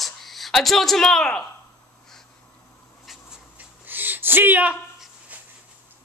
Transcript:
Until tomorrow. See ya!